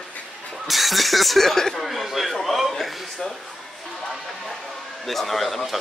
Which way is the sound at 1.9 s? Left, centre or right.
Centre.